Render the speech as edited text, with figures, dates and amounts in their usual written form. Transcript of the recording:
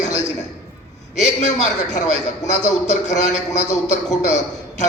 घालायची नाही. एकमेव मार्ग ठरवायचा, कुणाचं उत्तर खरं आणि कुणाचं उत्तर खोटं.